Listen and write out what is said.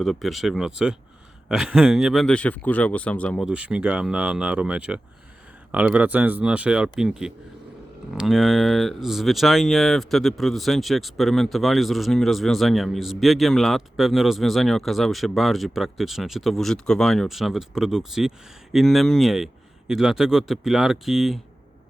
Do pierwszej w nocy. Nie będę się wkurzał, bo sam za młodu śmigałem na Romecie. Ale wracając do naszej Alpinki. Zwyczajnie wtedy producenci eksperymentowali z różnymi rozwiązaniami. Z biegiem lat pewne rozwiązania okazały się bardziej praktyczne, czy to w użytkowaniu, czy nawet w produkcji, inne mniej. I dlatego te pilarki